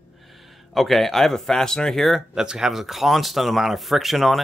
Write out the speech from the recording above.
Okay, I have a fastener here that has a constant amount of friction on it.